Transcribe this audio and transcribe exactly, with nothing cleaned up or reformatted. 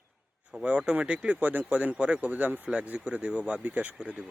সবাই অটোমেটিকলি কদিন কদিন পরে কবে যে আমি ফ্লেক্সি করে দেবো বা বিকাশ করে দেবো।